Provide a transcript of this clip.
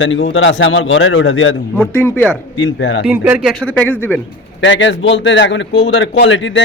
কবুতর আছে আমার ঘরের, ওটা দিয়ে দেবো। মোট 3 পেয়ার? 3 পেয়ার আছে। 3 পেয়ার কি একসাথে প্যাকেজ দিবেন? প্যাকেজ বলতে দেখবেন কবুতরের কোয়ালিটি।